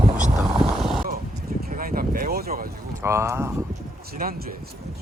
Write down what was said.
멋있다. 지금 계단이 다 메워져가지고 아. 지난주에.